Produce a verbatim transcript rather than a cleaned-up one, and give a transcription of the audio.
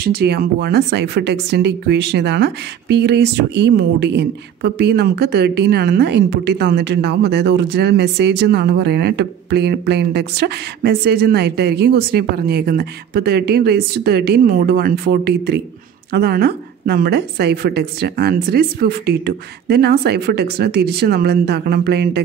ചെയ്യാൻ പോവാണ്. സൈഫർ ടെക്സ്റ്റിന്റെ ഇക്വേഷൻ ഇതാണ്, P raise to E mod N. ഇപ്പോൾ പി നമുക്ക് തേർട്ടീൻ ആണെന്ന് ഇൻപുട്ടിൽ തന്നിട്ടുണ്ടാവും. അതായത് ഒറിജിനൽ മെസ്സേജ് എന്നാണ് പറയുന്നത്. Plain plain text message എന്നായിട്ടായിരിക്കും ക്വസ്റ്റിനിൽ പറഞ്ഞേക്കുന്നത്. ഇപ്പോൾ thirteen raise to thirteen mod one forty three, അതാണ് നമ്മുടെ cipher text. Answer is fifty two. Then ആ സൈഫർ ടെക്സ്റ്റിനെ തിരിച്ച് നമ്മൾ എന്താക്കണം? Plain text.